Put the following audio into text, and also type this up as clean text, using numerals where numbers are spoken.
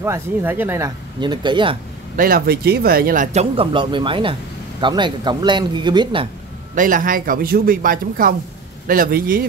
Các bạn sẽ nhìn thấy trên đây nè, nhìn được kỹ à. Đây là vị trí về như là chống cầm lộn về máy nè. Cổng này là cổng LAN gigabit nè. Đây là hai cổng USB 3.0. Đây là vị trí.